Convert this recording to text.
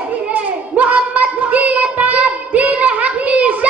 मोहम्मद की इताअत दीन हकी।